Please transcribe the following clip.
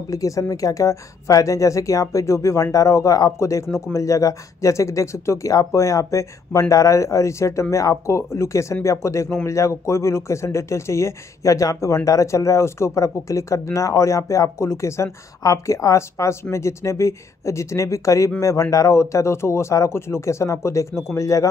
Application में क्या क्या फ़ायदे हैं, जैसे कि यहाँ पे जो भी भंडारा होगा आपको देखने को मिल जाएगा। जैसे कि देख सकते हो कि आप यहाँ पे भंडारा रिसेट में आपको लोकेशन भी आपको देखने को मिल जाएगा। कोई भी लोकेशन डिटेल चाहिए या जहाँ पे भंडारा चल रहा है उसके ऊपर आपको क्लिक कर देना है और यहाँ पे आपको लोकेशन आपके आसपास में जितने भी करीब में भंडारा होता है दोस्तों वो सारा कुछ लोकेशन आपको देखने को मिल जाएगा।